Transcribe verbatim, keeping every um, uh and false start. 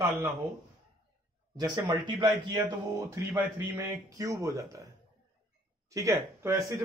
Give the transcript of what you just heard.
निकालना हो, जैसे मल्टीप्लाई किया तो वो three by three में क्यूब हो जाता है, ठीक है। तो ऐसे जब।